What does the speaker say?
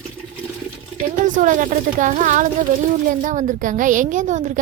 செங்கல் சூளை கட்டுறதுக்காக ஆளுங்க வெளியூர்லேருந்து தான் வந்திருக்காங்க. எங்கேருந்து வந்திருக்காங்க?